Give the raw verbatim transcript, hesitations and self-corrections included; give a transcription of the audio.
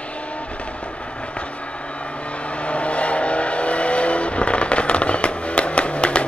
(no speech)